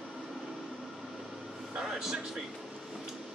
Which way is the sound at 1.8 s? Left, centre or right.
Centre.